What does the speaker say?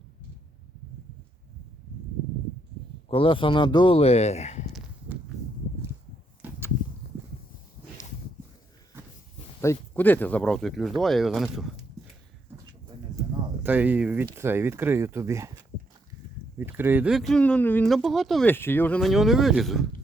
Колеса надули. Та й куди ти забрав той ключ? Давай я його занесу. Щоб ви не згинали. Та й відкрию тобі. Відкрию. Він набагато вищий, я вже на нього не вилізу.